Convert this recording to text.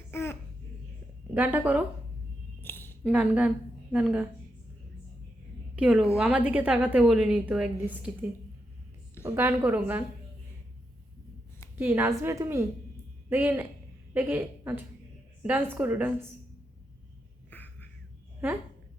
গানটা করো, গান গান গান গা। কি হলো, আমার দিকে তাকাতে বলিনি তো এক দৃষ্টিতে। ও গান করো, গান। কি নাচবে তুমি? দেখি দেখি, আচ্ছা ডান্স করো, ডান্স। হ্যাঁ।